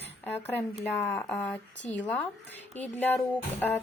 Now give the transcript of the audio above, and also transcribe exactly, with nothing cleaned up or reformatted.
Крем для тіла і для рук.